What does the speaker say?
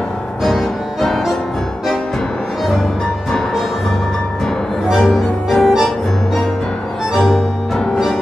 (no speech)